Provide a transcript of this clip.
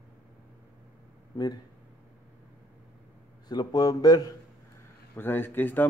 Mire, si lo pueden ver, pues ahí es que está.